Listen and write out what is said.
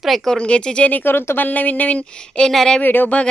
करून घ्यायची, जेणेकरून तुम्हाला नवीन नवीन येणाऱ्या व्हिडिओ बघा.